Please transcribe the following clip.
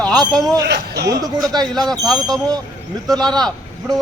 ఆపము, ముందు కూడా ఇలాగ సాగుతాము. మిత్రులారా, ఇప్పుడు.